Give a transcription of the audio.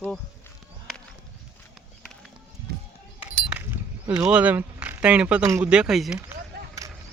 તો જુઓ તમે, ત્રણ પતંગો દેખાય છે.